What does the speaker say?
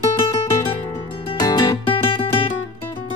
(no speech)